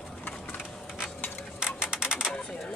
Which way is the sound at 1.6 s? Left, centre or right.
Centre.